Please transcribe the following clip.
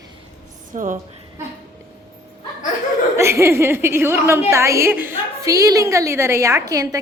So ಇವ್ರು ನಮ್ಮ ತಾಯಿ ಫೀಲಿಂಗಲ್ಲಿದ್ದಾರೆ, ಯಾಕೆ ಅಂತ.